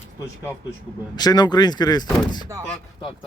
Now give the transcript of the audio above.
З точки А в точку Б. Ще й на українській реєстрації. Да. Так.